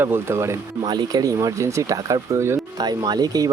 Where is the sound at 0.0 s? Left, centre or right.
Right.